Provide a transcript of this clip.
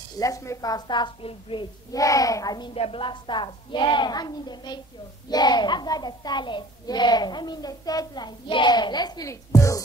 Let's make our stars feel great. Yeah. I mean the Black Stars. Yeah. I mean the Meteors. Yeah. I got the Starlets. Yeah. I mean the Searchlights. Yeah. Let's feel it. No.